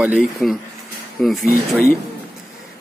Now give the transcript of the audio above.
Olha aí com um vídeo aí.